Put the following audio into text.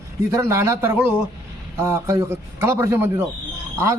ಈ ಥರ ನಾನಾ ಥರಗಳು ಕಲಾ ಪ್ರದರ್ಶನ ಬಂದಿದ್ದಾವೆ.